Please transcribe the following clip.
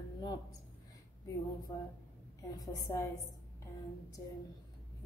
Cannot be overemphasized, and.